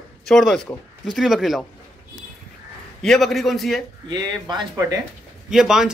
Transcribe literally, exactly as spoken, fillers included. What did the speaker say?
छोड़ दो इसको, दूसरी बकरी लाओ। ये बकरी कौन सी है? ये बांझ पट है। ये बांझ।